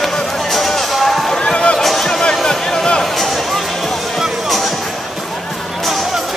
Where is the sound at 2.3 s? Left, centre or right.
Centre.